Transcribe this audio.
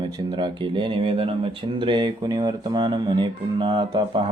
मच्छिंद्रा केले निवेदन. मच्छिंद्रे ऐकुनी वर्तमान म्हणे पुन्हा आता पहा.